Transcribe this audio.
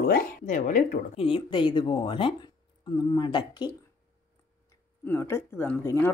ഇതേപോലെ ഇട്ട് കൊടുക്കും. ഇനിയും ഇതുപോലെ ഒന്ന് മടക്കി ഇങ്ങോട്ട് ഇത് നമുക്കിങ്ങനെ.